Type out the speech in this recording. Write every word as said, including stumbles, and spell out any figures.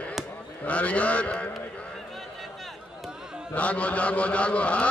Very good. जागो जागो जागो।